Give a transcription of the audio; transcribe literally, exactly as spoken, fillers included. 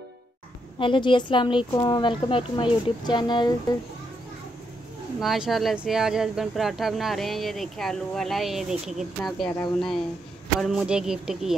Hello जी, अस्सलाम वालेकुम, welcome back to my YouTube channel. माशाअल्लाह से आज हस्बैंड पराठा बना रहे हैं। ये देखिए आलू वाला, ये देखिए कितना प्यारा बना है और मुझे गिफ्ट किया।